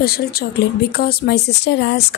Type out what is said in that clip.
Special chocolate because my sister asked.